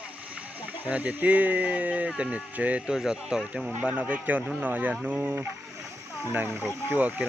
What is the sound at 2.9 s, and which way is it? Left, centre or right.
Speech, centre.